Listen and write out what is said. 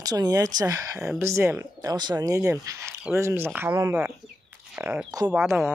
Яйца бізде осы неде, өзіміздің қалада көп адам.